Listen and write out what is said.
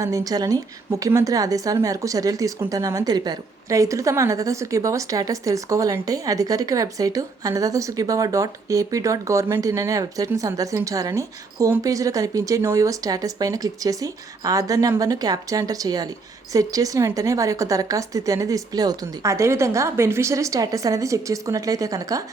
అందించాలని ముఖ్యమంత్రి ఆదేశాల మేరకు చర్యలు తీసుకుంటున్నామని తెలిపారు. రైతులు తమ అన్నదాత సుఖీభవ స్టేటస్ తెలుసుకోవాలంటే అధికారిక వెబ్సైట్ annadatasukhiabhava.ap.government.in అనే వెబ్సైట్ను సందర్శించాలని, హోమ్ పేజీలో కనిపించే no your status పైన క్లిక్ చేసి ఆధార్ నెంబర్ను క్యాప్చా ఎంటర్ చేయాలి. సెట్ చేసిన వెంటనే వారి యొక్క దరఖాస్తు స్థితి అనేది డిస్ప్లే అవుతుంది. అదేవిధంగా బెనిఫిషరీ స్టేటస్ అనేది చెక్ చేసుకున్నట్లయితే కనుక